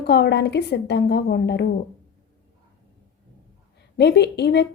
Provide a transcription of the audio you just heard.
కావడానికి సిద్ధంగా ఉండరు. మేబీ ఈ వ్యక్తి.